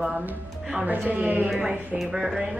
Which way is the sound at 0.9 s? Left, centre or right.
Right.